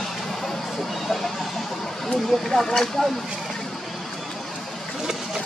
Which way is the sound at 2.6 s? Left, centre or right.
Centre.